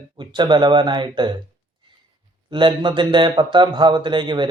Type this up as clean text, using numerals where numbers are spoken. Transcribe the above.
ഉച്ചബലവാനായിട്ട് ലഗ്നത്തിന്റെ 10-ാം ഭാവത്തിലേക്ക് വരും.